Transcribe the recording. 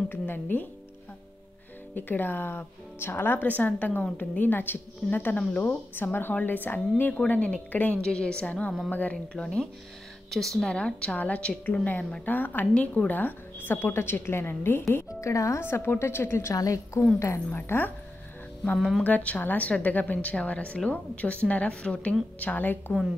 ఉంటుందండి. ఇక్కడ చాలా ప్రశాంతంగా ఉంటుంది. నా చిన్నతనంలో సమ్మర్ హాలిడేస్ అన్నీ కూడా నేను ఇక్కడే ఎంజాయ్ చేశాను, అమ్మమ్మ గారి ఇంట్లోనే. చూస్తున్నారా, చాలా చెట్లు ఉన్నాయన్నమాట. అన్నీ కూడా సపోటా చెట్లేనండి. ఇక్కడ సపోటా చెట్లు చాలా ఎక్కువ ఉంటాయన్నమాట. మా అమ్మమ్మ గారు చాలా శ్రద్ధగా పెంచేవారు అసలు. చూస్తున్నారా, ఫ్రూటింగ్ చాలా ఎక్కువ ఉంది.